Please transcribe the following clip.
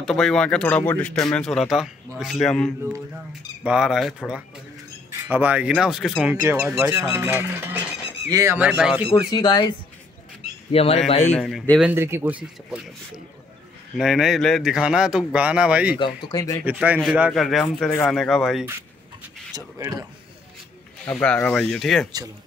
तो भाई वहाँ का थोड़ा बहुत डिस्टर्बेंस हो रहा था, इसलिए हम बाहर आए थोड़ा। अब आएगी ना उसके सॉन्ग की आवाज़ भाई शानदार। ये हमारे भाई की कुर्सी गाइस, ये हमारे भाई देवेंद्र की कुर्सी। चप्पल नहीं नहीं ले दिखाना तो गाना भाई, तो कहीं बैठ, इतना इंतजार कर रहे हैं हम तेरे गाने का भाई। चलो बैठ जाओ, अब गाएगा भाई ये, ठीक है चलो।